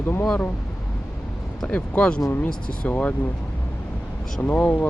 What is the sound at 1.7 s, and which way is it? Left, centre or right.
Speech, centre.